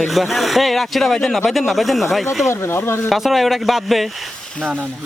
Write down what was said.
এই রাখছিটা ভাই দেন না, ভাই দেন না, ভাই দেন না ভাই। কাসর ভাই ওটা কি বাঁধবে? না না না।